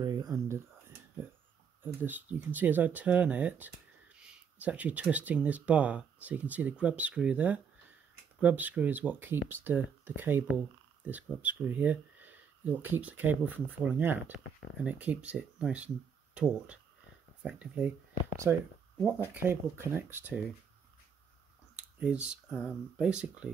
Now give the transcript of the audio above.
Under this, you can see as I turn it, it's actually twisting this bar. So you can see the grub screw there. The grub screw is what keeps the cable, this grub screw here, is what keeps the cable from falling out, and it keeps it nice and taut, effectively. So what that cable connects to is basically